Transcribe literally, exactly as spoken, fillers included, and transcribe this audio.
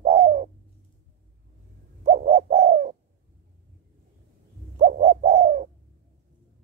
(no speech)